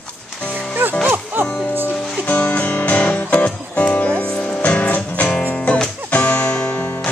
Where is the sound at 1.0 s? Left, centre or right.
Right.